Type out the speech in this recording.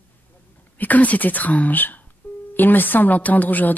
Mais comme c'est étrange. Il me semble entendre aujourd'hui.